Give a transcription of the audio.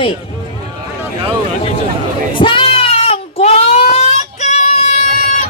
唱国歌。